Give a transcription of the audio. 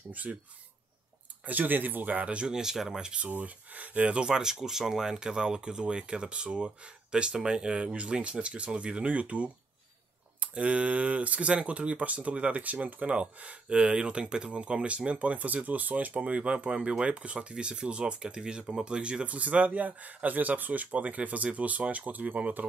Conhecido. Ajudem a divulgar, ajudem a chegar a mais pessoas. Dou vários cursos online, cada aula que eu dou é cada pessoa. Deixo também os links na descrição do vídeo no YouTube. Se quiserem contribuir para a sustentabilidade e crescimento do canal, eu não tenho patreon.com neste momento, podem fazer doações para o meu IBAN, para o MBWay, porque eu sou ativista filosófico, ativista para uma pedagogia da felicidade, e às vezes há pessoas que podem querer fazer doações, contribuir para o meu trabalho.